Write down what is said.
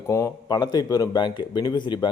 பணத்தை பெறும் bank, beneficiary bank.